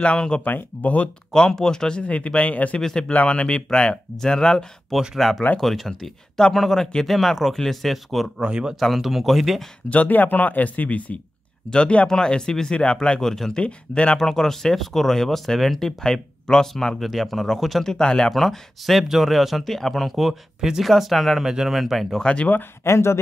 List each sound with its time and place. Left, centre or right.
0.0 s speech: left
0.4 s speech: left
1.3 s speech: centre
2.8 s speech: centre
3.1 s speech: left
5.1 s speech: centre
8.4 s speech: centre
8.7 s speech: centre
9.8 s speech: left
13.2 s speech: centre
13.6 s speech: left
14.1 s speech: centre
22.2 s speech: left
22.8 s speech: left